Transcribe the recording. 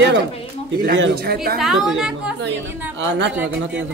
Y pidieron. Quizá una cocina. Ah, Nacho, que no tiene.